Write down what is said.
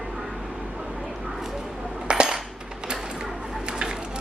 (no speech)